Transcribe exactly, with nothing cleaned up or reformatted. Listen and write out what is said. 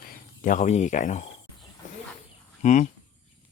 เดี๋ยวเขาไปยิงไกลๆเนาะ หืม